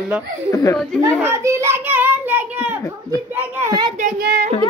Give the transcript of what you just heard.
भौजी लेंगे लेंगे, भौजी देंगे देंगे।